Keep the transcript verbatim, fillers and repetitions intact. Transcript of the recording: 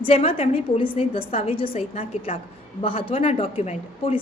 જેમાં તેમણે પોલીસને દસ્તાવેજ સહિતના કેટલાક મહત્વના ડોક્યુમેન્ટ પોલીસ.